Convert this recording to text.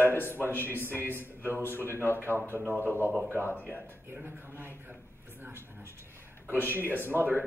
Saddest when she sees those who did not come to know the love of God yet. Jer ona kao majka zna šta nas čeka. Because she, as mother,